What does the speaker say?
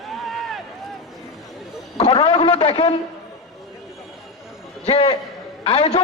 ঘটনাগুলো দেখেন যে আয়োজক।